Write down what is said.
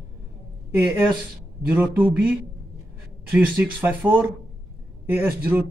AS02B 3654, AS